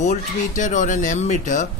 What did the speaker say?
Voltmeter or an ammeter.